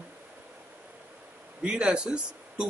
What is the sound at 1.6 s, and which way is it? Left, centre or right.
Speech, centre.